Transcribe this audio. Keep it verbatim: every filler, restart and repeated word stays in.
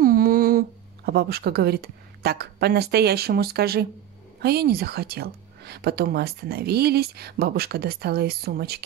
Му. А бабушка говорит: так, по-настоящему скажи. А я не захотел. Потом мы остановились, бабушка достала из сумочки.